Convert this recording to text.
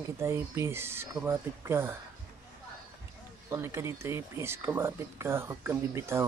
Kita, ipis, kumapit ka. Halika dito, ipis, kumapit ka, huwag kang bibitaw.